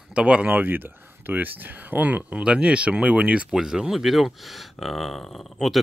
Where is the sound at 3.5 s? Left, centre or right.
Centre.